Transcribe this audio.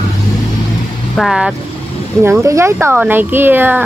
Và những cái giấy tờ này kia.